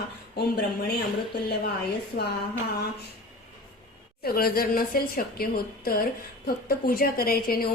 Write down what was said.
ओम ब्रह्मणे अमृतोल्लवाय स्वाहा. सगळं जर नसेल शक्य होत तर फक्त पूजा करायची आणि.